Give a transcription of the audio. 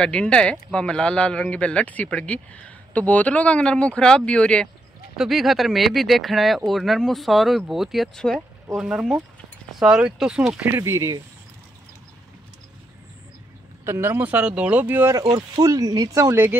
डिंडा है वहाँ में लाल लाल रंग की लट सी पड़ गई, तो बहुत लोग नरमो खराब भी हो रही है, तो भी खातर मैं भी देखना है। और नरमो सारो ही बहुत ही अच्छो है और नरमो सारो इतो सुनो खिड़ भी रही है, तो नरमो सारो धोलो भी हो और फुल नीचा लेके।